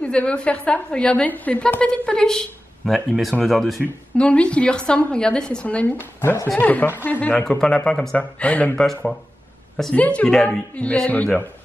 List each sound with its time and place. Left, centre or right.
0.0 s a woman's voice: centre
4.2 s a woman's voice: centre
8.7 s speech: centre
9.9 s a woman's voice: centre
10.3 s speech: centre
10.8 s a woman's voice: centre